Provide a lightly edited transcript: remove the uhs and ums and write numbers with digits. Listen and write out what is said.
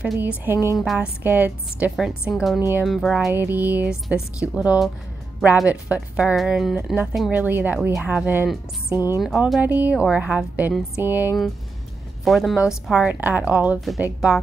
For these hanging baskets, different Syngonium varieties, this cute little rabbit foot fern, nothing really that we haven't seen already or have been seeing for the most part at all of the big box.